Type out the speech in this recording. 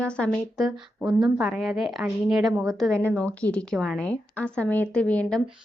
ആ സമയത്ത് ഒന്നും പറയാതെ അലീനയുടെ മുഖത്ത് തന്നെ നോക്കിയിരിക്കുവാണേ. ആ സമയത്ത് വീണ്ടും.